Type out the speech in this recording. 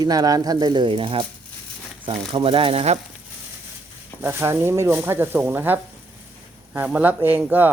ที่หน้าร้านท่านได้เลยนะครับ สั่งเข้ามาได้นะครับ ราคานี้ไม่รวมค่าจัดส่งนะครับ หากมารับเองก็